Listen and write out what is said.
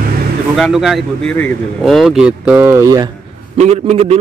Ibu kandungnya ibu tiri gitu loh. Oh gitu, iya. Minggir, minggir dulu.